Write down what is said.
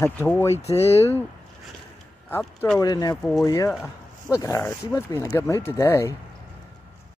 A toy too? I'll throw it in there for you. Look at her. She must be in a good mood today.